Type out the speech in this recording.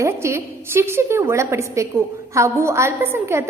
ಹಚ್ಚಿ ಶಿಕ್ಷೆಗೆ ಒಳಪಡಿಸಬೇಕು ಹಾಗೂ ಅಲ್ಪಸಂಖ್ಯಾತ.